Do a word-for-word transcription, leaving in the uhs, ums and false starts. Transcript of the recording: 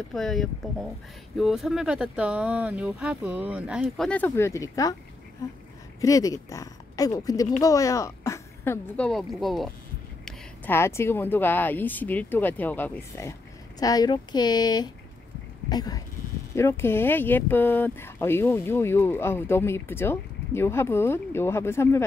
예뻐요, 예뻐. 요 선물 받았던 요 화분, 아유, 꺼내서 보여드릴까? 아, 그래야 되겠다. 아이고, 근데 무거워요. 무거워, 무거워. 자, 지금 온도가 이십일 도가 되어가고 있어요. 자, 요렇게, 아이고, 요렇게 예쁜, 어, 요, 요, 요, 아우, 너무 예쁘죠? 요 화분, 요 화분 선물 받.